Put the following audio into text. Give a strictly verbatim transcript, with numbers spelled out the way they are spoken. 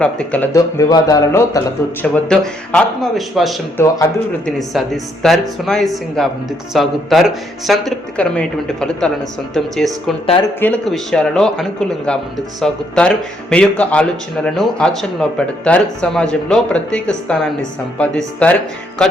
ప్రాప్తి కలదు. వివాదాలలో తలదూర్చవద్దు. ఆత్మవిశ్వాసంతో అభివృద్ధిని సాధిస్తారు. సునాయాసంగా ముందుకు సాగుతారు. సంతృప్తికరమైనటువంటి ఫలితాలను సొంతం చేసుకుంటారు. కీలక విషయాలలో అనుకూలంగా ముందుకు సాగుతారు. మీ యొక్క ఆలోచనలను ఆచరణలో పెడతారు. సమాజంలో ప్రత్యేక స్థానాన్ని సంపాదిస్తారు.